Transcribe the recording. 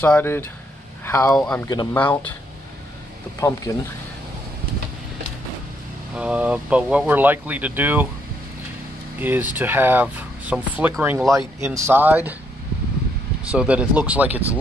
Decided how I'm going to mount the pumpkin, but what we're likely to do is to have some flickering light inside so that it looks like it's